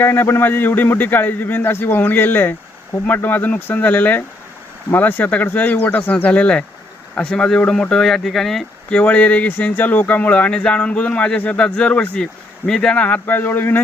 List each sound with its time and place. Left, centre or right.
0.0 s a man's voice: left; by 8.6 s centre
8.9 s speech: left